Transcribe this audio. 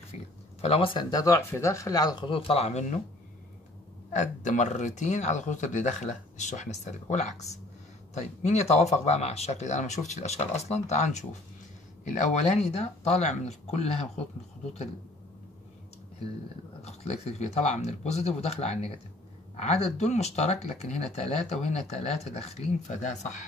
Field. فلو مثلا ده ضعف ده، خلي عدد الخطوط طالعة منه قد مرتين عدد الخطوط اللي داخلة الشحنة السالبة، والعكس. طيب مين يتوافق بقى مع الشكل ده؟ أنا ما شفتش الأشكال أصلا. تعال نشوف. الأولاني ده طالع من كلها خطوط من الخطوط ال electric field طالعة من ال positive وداخلة على ال negative. عدد دول مشترك، لكن هنا تلاتة وهنا تلاتة داخلين، فده صح.